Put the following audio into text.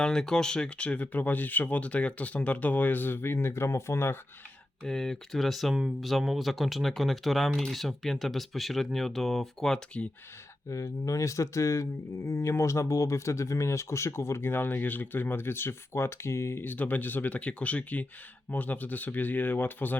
Koszyk, czy wyprowadzić przewody, tak jak to standardowo jest w innych gramofonach, które są zakończone konektorami i są wpięte bezpośrednio do wkładki. No niestety nie można byłoby wtedy wymieniać koszyków oryginalnych, jeżeli ktoś ma dwie, trzy wkładki i zdobędzie sobie takie koszyki, można wtedy sobie je łatwo zamienić.